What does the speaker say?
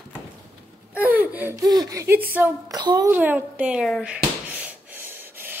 It's so cold out there.